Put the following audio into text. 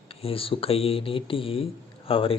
இயேசு கையை நீட்டி அவரை.